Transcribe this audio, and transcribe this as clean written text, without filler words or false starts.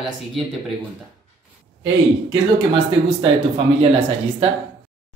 A la siguiente pregunta. Hey, ¿qué es lo que más te gusta de tu familia lasallista?